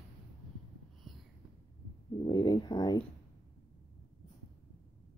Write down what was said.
You waving hi?